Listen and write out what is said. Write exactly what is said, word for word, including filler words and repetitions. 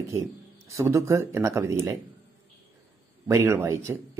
സുഖദുഃഖ് എന്ന കവിതയിലെ വരികൾ വായിച്ച്.